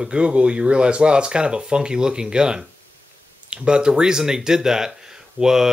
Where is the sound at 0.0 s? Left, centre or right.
Right.